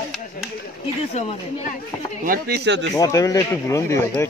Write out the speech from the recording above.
কি দিছো আমারে? তোমার পিছে। তোমার টেবিলটা একটু ঘুরন দিও।